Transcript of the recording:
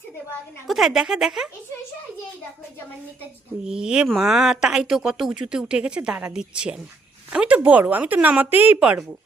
কোথায়? দেখা দেখা। ইয়ে মা, তাই তো কত উঁচুতে উঠে গেছে। দাঁড়া দিচ্ছি আমি, আমি তো বড়, আমি তো নামাতেই পারবো।